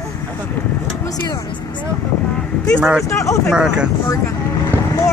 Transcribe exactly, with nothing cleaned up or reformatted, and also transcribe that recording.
What's the other one? Please tell me it's not oh, thank America. God. America.